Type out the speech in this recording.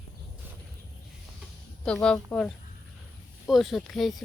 তো বাপর ওষুধ খেয়েছিল।